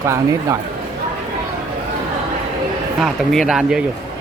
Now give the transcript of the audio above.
กลางนิดหน่อย ตรงนี้ร้านเยอะอยู่